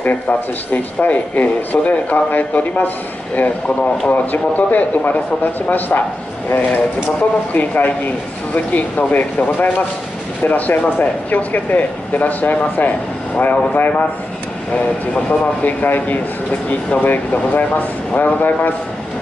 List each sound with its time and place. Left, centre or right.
0.0 s speech: left
7.5 s speech: left
15.6 s speech: left